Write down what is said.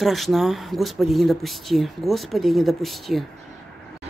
Страшно, а? Господи, не допусти. Господи, не допусти.